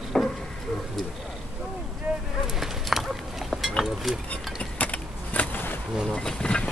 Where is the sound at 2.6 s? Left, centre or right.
Centre.